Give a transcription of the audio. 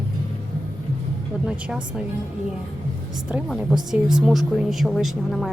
Одночасно він і стриманий, бо з цією смужкою нічого лишнього немає.